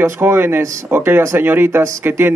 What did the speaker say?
Jóvenes o aquellas señoritas que tienen.